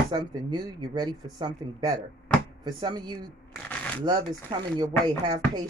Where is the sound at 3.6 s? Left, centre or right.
Centre.